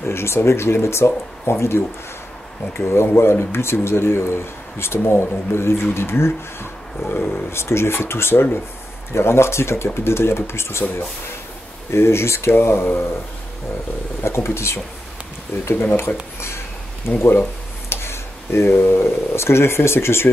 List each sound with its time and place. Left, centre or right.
0.1 s speech: left
2.9 s speech: left
7.5 s speech: left
14.2 s speech: left
15.7 s speech: left
16.3 s a sound: left
17.1 s speech: centre
17.8 s speech: left